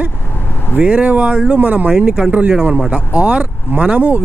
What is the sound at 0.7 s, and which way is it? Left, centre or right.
Speech, right.